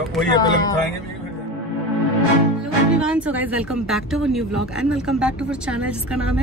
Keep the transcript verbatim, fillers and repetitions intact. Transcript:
वही है, पहले हम खाएंगे। Hello everyone, so guys welcome back to our new vlog and welcome back to our channel जिसका नाम है।